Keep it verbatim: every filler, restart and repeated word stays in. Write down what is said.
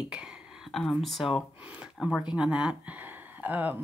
Um, so I'm working on that. Um,